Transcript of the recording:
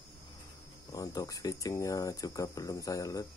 Untuk switchingnya juga belum saya load.